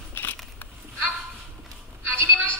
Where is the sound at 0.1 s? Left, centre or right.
Left.